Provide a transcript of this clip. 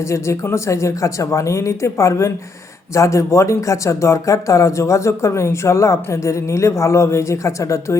যে কোনো সাইজের খাঁচা বানিয়ে নিতে পারবেন। যাদের বোর্ডিং খাঁচা দরকার তারা যোগাযোগ করবেন, ইনশাল্লাহ আপনাদের নিলে ভালো হবে। এই যে খাঁচাটা তৈরি।